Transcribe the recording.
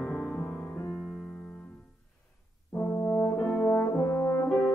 (no speech)